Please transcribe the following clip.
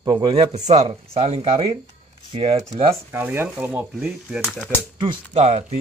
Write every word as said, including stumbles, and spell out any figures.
Bonggolnya besar. Saya lingkarin biar jelas, kalian kalau mau beli biar tidak ada dusta di.